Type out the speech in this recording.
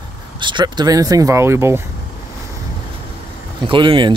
Stripped of anything valuable, including the engine.